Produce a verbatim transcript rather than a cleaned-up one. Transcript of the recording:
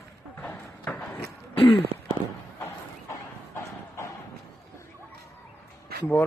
Bu.